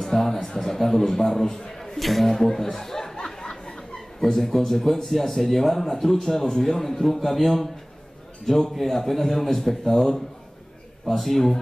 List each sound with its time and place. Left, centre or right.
0.0 s a sound: centre
0.6 s a man's voice: centre
2.0 s a man's voice: centre
2.2 s speech: centre
3.3 s a sound: left
4.2 s a man's voice: centre